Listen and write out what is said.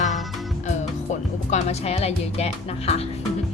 ขนอุปกรณ์มาใช้อะไรเยอะแยะนะคะ